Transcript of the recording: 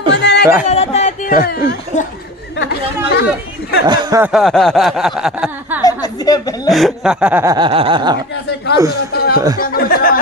Pone la calorota de tiro, ¿verdad?